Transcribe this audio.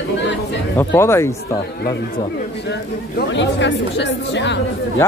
No podaj Insta dla widza. Oliwka przez 3A.